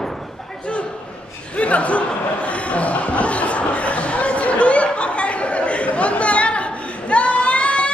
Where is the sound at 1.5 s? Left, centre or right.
Left.